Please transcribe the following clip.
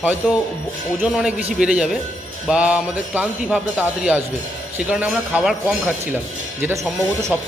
হয়তো ওজন অনেক বেশি বেড়ে যাবে বা আমাদের ক্লান্তি ভাবটা তাড়াতাড়ি আসবে, সে কারণে আমরা খাবার কম খাচ্ছিলাম, যেটা সম্ভবত সব।